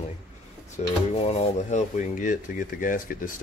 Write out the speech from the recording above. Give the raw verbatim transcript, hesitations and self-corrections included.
So we want all the help we can get to get the gasket to stay.